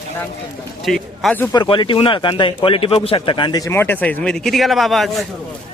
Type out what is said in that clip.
ठीक. हा super quality उन्हाळा कांदा आहे. क्वालिटी बघू शकता कांद्याची मोठ्या साईज मध्ये. किती गेला बाबा आज?